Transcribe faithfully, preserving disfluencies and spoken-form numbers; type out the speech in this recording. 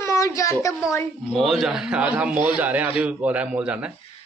Mall जाते mall mall जा आज हम मॉल जा रहे हैं। आदि बोल रहा है मॉल जाना है।